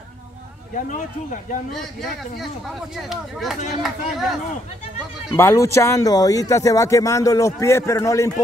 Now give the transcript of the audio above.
Ya no, Chuga, ya no. Vamos, Chuga, ya no. Va luchando, ahorita se va quemando los pies, pero no le importa.